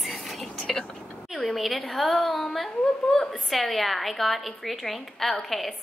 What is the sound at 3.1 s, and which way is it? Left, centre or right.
Speech, centre.